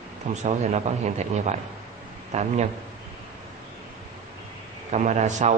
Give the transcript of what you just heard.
Thông số thì nó vẫn hiển thị như vậy, 8 nhân. Camera sau.